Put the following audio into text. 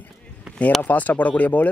நேராக ஃபாஸ்ட்டாக போடக்கூடிய பவுலர்.